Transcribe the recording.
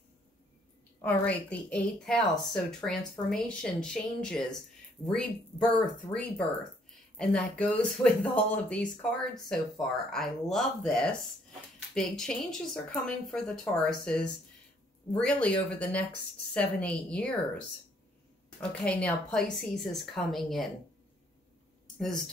All right, the eighth house. So transformation, changes, rebirth, rebirth. And that goes with all of these cards so far. I love this. Big changes are coming for the Tauruses really over the next 7-8 years. Okay, now Pisces is coming in. This is